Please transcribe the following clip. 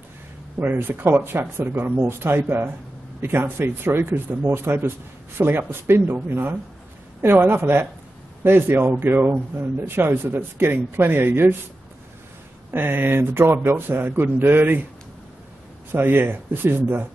Whereas the collet chucks that have got a Morse taper, you can't feed through because the Morse taper's filling up the spindle, you know. Anyway, enough of that. There's the old girl, and it shows that it's getting plenty of use. And the drive belts are good and dirty. So yeah, this isn't a